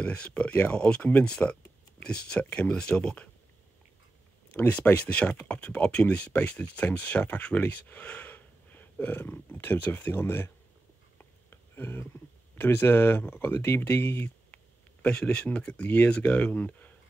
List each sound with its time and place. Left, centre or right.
0.0 s speech: centre
5.0 s speech: left
11.1 s a sound: left
12.5 s speech: left
14.2 s speech: left